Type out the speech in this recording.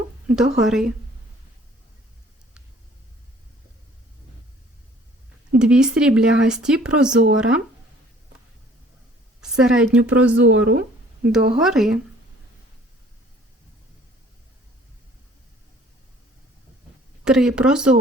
Догори. Дві сріблясті прозора, середню прозору догори. Три прозорі.